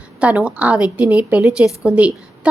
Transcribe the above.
తను ఆ వ్యక్తిని పెళ్లి చేసుకుంది.